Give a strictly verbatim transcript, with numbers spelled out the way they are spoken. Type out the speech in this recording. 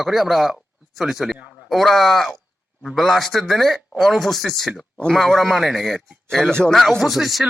করি আমরা চলি চলি। ওরা লাস্টের দিনে অনুপস্থিত ছিল, মা ওরা মানে নাই আর কি। না, উপস্থিত ছিল।